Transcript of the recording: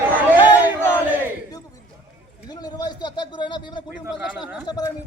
విధులు నిర్వహిస్తూ హత్యకు గురైన భీమన కుటుంబ నష్టపరిహారం.